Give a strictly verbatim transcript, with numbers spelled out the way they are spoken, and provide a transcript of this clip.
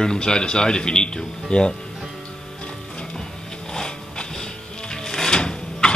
Turn them side to side if you need to. Yeah.